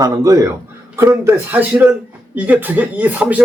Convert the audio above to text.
거예요. 그런데 사실은 이게 두 개, 이 30.